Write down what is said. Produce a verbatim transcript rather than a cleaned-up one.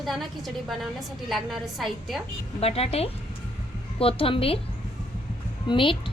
साबुदाणा खिचडी बनवण्यासाठी लागणारं साहित्य: बटाटे, कोथिंबीर, मीठ.